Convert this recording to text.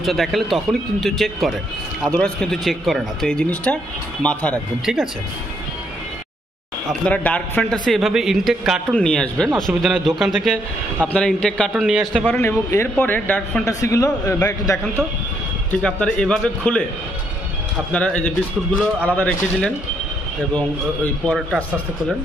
দেখালে তখনই কিন্তু চেক করে, আদারওয়াইজ কিন্তু চেক করে না। তো এই জিনিসটা মাথায় রাখবেন, ঠিক আছে? আপনারা ডার্ক ফ্যান্টাসি এভাবে ইনটেক কার্টুন নিয়ে আসবেন, অসুবিধা নয়, দোকান থেকে আপনারা ইনটেক কার্টুন নিয়ে আসতে পারেন। এবং এরপরে ডার্ক ফ্যান্টাসিগুলো ভাই একটু দেখান তো, ঠিক আপনারা এভাবে খুলে আপনারা এই যে বিস্কুটগুলো আলাদা রেখে দিলেন এবং ওই পরেরটা আস্তে আস্তে খুলেন।